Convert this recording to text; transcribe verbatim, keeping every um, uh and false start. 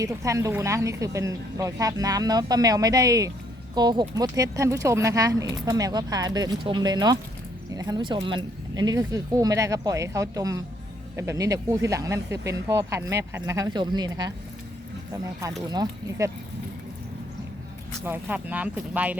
ทุกท่านดูนะ นี่คือเป็นรอยคราบน้ำเนาะป้าแมวไม่ได้โกหกมดเท็จท่านผู้ชมนะคะ นี่ป้าแมวก็พาเดินชมเลยเนาะนี่นะคะท่านผู้ชมมันอันนี้ก็คือกู้ไม่ได้ก็ปล่อยให้เขาจมแต่แบบนี้เดี๋ยวกู้ทีหลังนั่นคือเป็นพ่อพันธุ์แม่พันธุ์นะคะท่านผู้ชมนี่นะคะ ป้าแมวพาดูเนาะนี่ก็ รอยคราบน้ำถึงใบเลย